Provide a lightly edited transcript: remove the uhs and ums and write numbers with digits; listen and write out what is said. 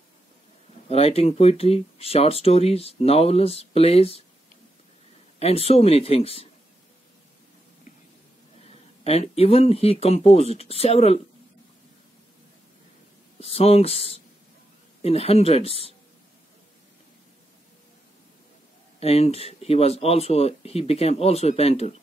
writing poetry, short stories, novels, plays, and so many things. And even he composed several songs in hundreds. And he became also a painter.